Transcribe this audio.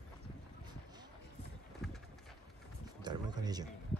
誰も行かねえじゃん。